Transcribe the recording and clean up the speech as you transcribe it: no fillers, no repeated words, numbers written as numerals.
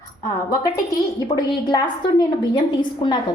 ఒకటికి ఇప్పుడు ఈ గ్లాస్తో నేను బియ్యం తీసుకున్నా కదా.